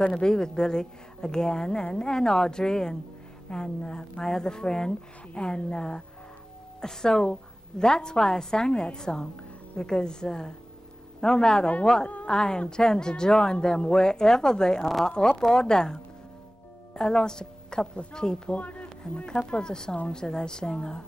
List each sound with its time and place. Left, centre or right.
0.1 s a woman's voice: left
18.6 s speech: left
19.2 s a woman's voice: left